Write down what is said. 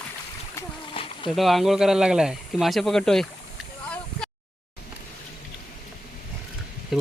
तर तो आंघोळ करायला लागलाय की मासे पकडतोय.